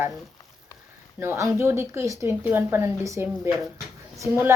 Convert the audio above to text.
No, ang due date ko is 21 pa ng December. Simula